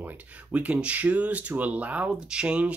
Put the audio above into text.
We can choose to allow the change.